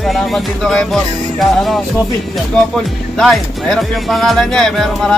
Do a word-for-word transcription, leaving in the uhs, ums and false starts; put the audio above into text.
Salamat dito kay Boss ka, ano, Scofield. Scofield Dine. Mahirap yung pangalan niya eh, pero marami.